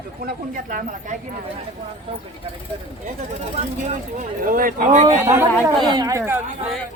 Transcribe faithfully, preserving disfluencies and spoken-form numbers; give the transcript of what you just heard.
पुन्हा कोण घेतला आम्हाला काय केलं पाहिजे? कोणाला चौकशी करायची गरज नाही.